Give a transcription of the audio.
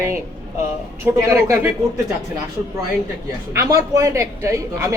ছোট ক্যারেক্টার করতে চাচ্ছেন, আসল পয়েন্টটা কি আসলে? আমার পয়েন্ট একটাই, আমি।